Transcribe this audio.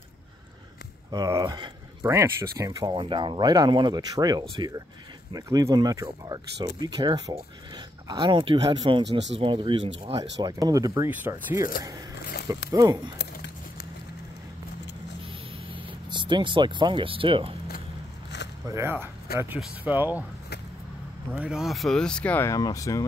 Branch just came falling down right on one of the trails here in the Cleveland Metroparks, so be careful. I don't do headphones, and this is one of the reasons why. So I can, some of the debris starts here, but boom. It stinks like fungus too. But yeah, that just fell right off of this guy, I'm assuming.